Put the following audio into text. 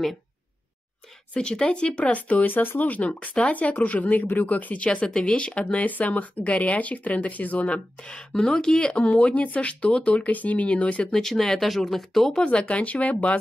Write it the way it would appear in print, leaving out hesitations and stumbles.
Сочетайте простое со сложным. Кстати, о кружевных брюках. Сейчас эта вещь одна из самых горячих трендов сезона. Многие модницы что только с ними не носят, начиная от ажурных топов, заканчивая базовыми.